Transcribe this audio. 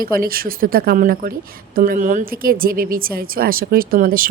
অনেক সুস্থতা কামনা করি। তোমরা মন থেকে যে বেবি চাইছো, আশা করি তোমাদের।